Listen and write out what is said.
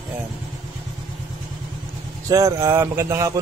Ayan. Sir, magandang hapon.